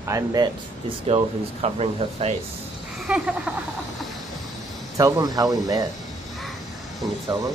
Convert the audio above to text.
I met this girl who's covering her face. Tell them how we met. Can you tell them?